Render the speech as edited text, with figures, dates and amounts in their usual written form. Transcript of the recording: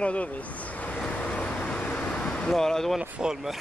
Gonna do this. No, I don't wanna fall, man.